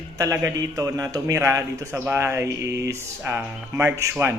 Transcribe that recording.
Talaga dito na tumira dito sa bahay is March 1.